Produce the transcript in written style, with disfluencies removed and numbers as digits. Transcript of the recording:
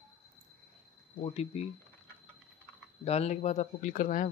OTP डालने के बाद आपको क्लिक करना है।